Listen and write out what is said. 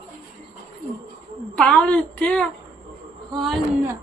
বাড়িতে হয় না।